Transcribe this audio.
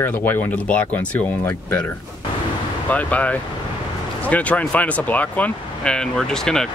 The white one to the black one, see what one I like better. Bye bye. He's gonna try and find us a black one, and we're just gonna